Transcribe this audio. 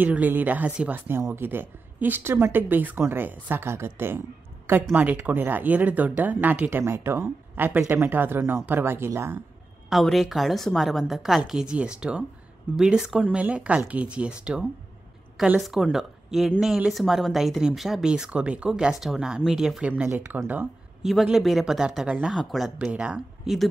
ಈರುಳ್ಳಿಲಿರೋ ಹಸಿ ವಾಸನೆ ಹೋಗಿದೆ. ಇಷ್ಟರ ಮಟ್ಟಿಗೆ ಬೇಯಿಸ್ಕೊಂಡ್ರೆ ಸಾಕಾಗತ್ತೆ. ಕಟ್ ಮಾಡಿಟ್ಕೊಂಡಿರೋ 2 ದೊಡ್ಡ ನಾಟಿ tomato, apple tomato ಆದ್ರೂ ಪರವಾಗಿಲ್ಲ. ಅವರೆಕಾಳು ಸುಮಾರು ಒಂದು 1/4 kgಯಷ್ಟು, ಬಿಡಿಸ್ಕೊಂಡ್ಮೇಲೆ 1/4 kgಯಷ್ಟು ಕಲಿಸ್ಕೊಂಡು ಎಣ್ಣೆಯಲ್ಲಿ ಸುಮಾರು ಒಂದು 5 ನಿಮಿಷ ಬೇಯಿಸ್ಕೋಬೇಕು. ಗ್ಯಾಸ್ ಸ್ಟವ್ನ ಮೀಡಿಯಂ ಫ್ಲೇಮ್ನಲ್ಲಿ ಇಟ್ಕೊಂಡು. ಇವಾಗಲೇ ಬೇರೆ ಪದಾರ್ಥಗಳನ್ನ ಹಾಕ್ಕೊಳ್ಳೋದು ಬೇಡ. ಇದು.